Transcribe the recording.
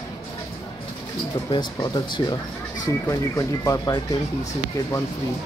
The best products here. See 2020 buy 10 pieces, get one free.